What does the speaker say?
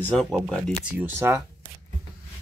Egzanp, w ap gade tiyo sa.